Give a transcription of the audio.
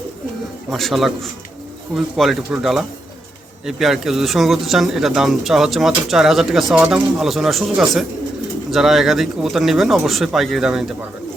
মার্শাল্লাহ, খুবই কোয়ালিটিফুল ডালা। এই পেয়ার কেউ যদি সংগ্রহ করতে চান, এটা দাম চাওয়া হচ্ছে মাত্র 4000 টাকা চাওয়া দাম, আলোচনার সুযোগ আছে। যারা একাধিক কবুতর নেবেন অবশ্যই পাইকারি দামে নিতে পারবেন।